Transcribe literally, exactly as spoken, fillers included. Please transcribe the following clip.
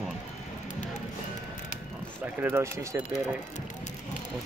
Dacă le dau și niște bere.